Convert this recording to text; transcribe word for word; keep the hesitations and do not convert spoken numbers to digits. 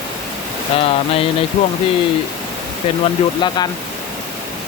เอ่อในในช่วงที่เป็นวันหยุดแล้วกัน